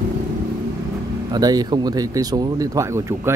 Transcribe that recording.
Ở đây không có thấy cái số điện thoại của chủ cây.